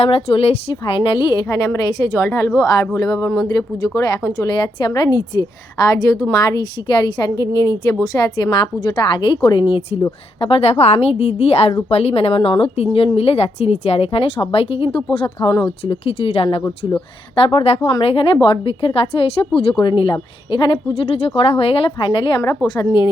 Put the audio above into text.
আমরা চলে এসেছি ফাইনালি। এখানে আমরা এসে জল ঢালবো আর ভোলে বাবার মন্দিরে পুজো করে এখন চলে যাচ্ছি আমরা নিচে। আর যেহেতু মা ঋষিকে আর ঈশানকে নিয়ে নিচে বসে আছে, মা পুজোটা আগেই করে নিয়েছিল। তারপর দেখো আমি, দিদি আর রূপালী মানে আমার ননদ তিনজন মিলে যাচ্ছি নিচে। আর এখানে সবাইকে কিন্তু প্রসাদ খাওয়ানো হচ্ছিল, খিচুড়ি রান্না করছিল। তারপর দেখো আমরা এখানে বটবৃক্ষের কাছেও এসে পুজো করে নিলাম। এখানে পুজো টুজো করা হয়ে গেলে ফাইনালি আমরা প্রসাদ নিয়ে।